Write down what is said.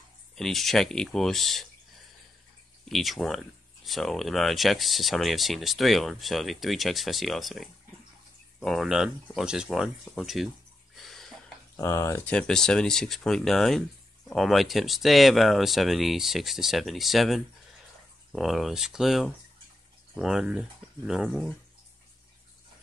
And each check equals each one. So the amount of checks is how many I've seen. There's 3 of them. So it'll be 3 checks if I see all 3. Or none, or just 1, or 2. The temp is 76.9. All my temps stay around 76 to 77. Water is clear. 1 normal.